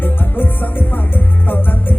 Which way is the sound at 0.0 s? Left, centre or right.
Left.